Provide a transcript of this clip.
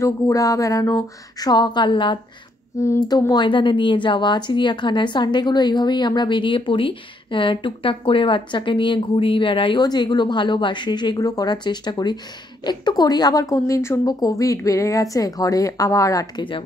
ঘোরা বেড়ানো, শখ আহ্লাদ, তো ময়দানে নিয়ে যাওয়া, চিড়িয়াখানায়, সানডেগুলো এইভাবেই আমরা বেরিয়ে পড়ি। টুকটাক করে বাচ্চাকে নিয়ে ঘুরি বেড়াই, ও যেগুলো ভালোবাসে সেগুলো করার চেষ্টা করি, একটু করি। আবার কোন দিন শুনবো কোভিড বেড়ে গেছে, ঘরে আবার আটকে যাব।